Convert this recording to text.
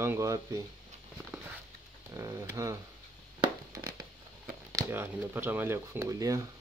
Wangu wapi? Aha. Ya, nimepata mahali ya kufungulia.